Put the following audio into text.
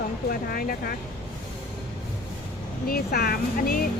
องตัวท้ายนะคะ นี่สามอันนี้